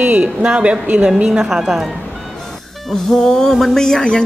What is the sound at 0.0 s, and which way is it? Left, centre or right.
Speech, right.